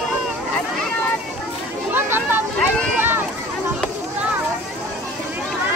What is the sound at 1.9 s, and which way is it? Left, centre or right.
Children playing, right.